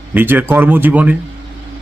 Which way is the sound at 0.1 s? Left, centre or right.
Centre.